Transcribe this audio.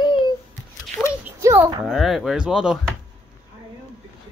All right, where's Waldo?